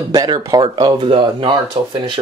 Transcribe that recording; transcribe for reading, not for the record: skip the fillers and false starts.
Better part of the Naruto finisher.